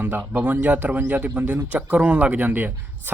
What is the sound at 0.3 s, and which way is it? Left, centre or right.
Speech, right.